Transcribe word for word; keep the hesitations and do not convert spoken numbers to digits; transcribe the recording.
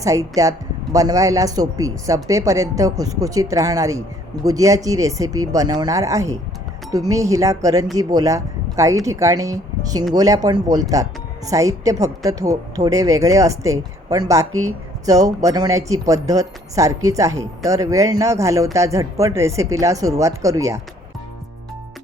साहित्यात बनवायला सोपी, संपेपर्यंत खुसखुशीत राहणारी गुजियाची रेसिपी बनवणार आहे. तुम्ही हिला करंजी बोला, काही ठिकाणी शिंगोल्या पण बोलतात. साहित्य फक्त थो थोडे वेगळे असते, पण बाकी चव, बनवण्याची पद्धत सारखीच आहे. तर वेळ न घालवता झटपट रेसिपीला सुरुवात करूया.